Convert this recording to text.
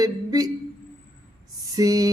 B, C.